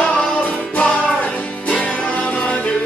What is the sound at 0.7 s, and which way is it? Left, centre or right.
Music, left.